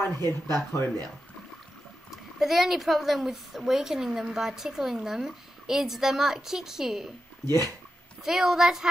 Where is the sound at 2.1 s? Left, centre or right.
Centre.